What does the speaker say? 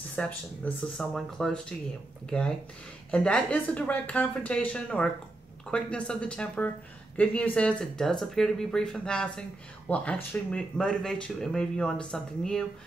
Deception. This is someone close to you, okay? And that is a direct confrontation or quickness of the temper. Good news is it does appear to be brief in passing, will actually motivate you and move you on to something new.